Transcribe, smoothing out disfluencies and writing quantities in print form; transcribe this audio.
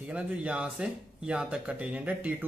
ठीक है ना, जो यहाँ से यहाँ तक का टेंजेंट है T2।